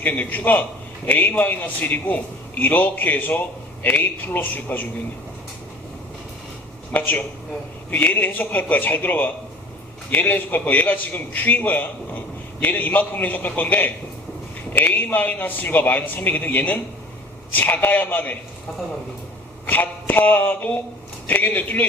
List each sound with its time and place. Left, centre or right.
0.0 s a man's voice: left
7.9 s a man's voice: left
19.6 s a man's voice: left